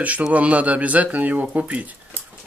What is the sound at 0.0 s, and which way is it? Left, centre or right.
Speech, right.